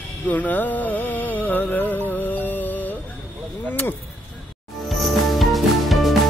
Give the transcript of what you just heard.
ଗୁଣର।